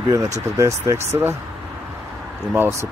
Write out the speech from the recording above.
Bio na 40 eksera i malo se.